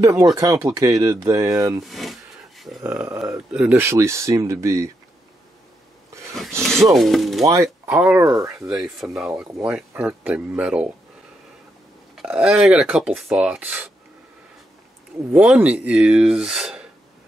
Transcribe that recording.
Bit more complicated than it initially seemed to be. So, why are they phenolic? Why aren't they metal? I got a couple thoughts. One is